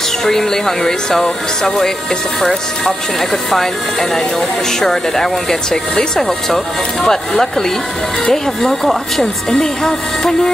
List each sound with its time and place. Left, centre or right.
0.2 s speech: centre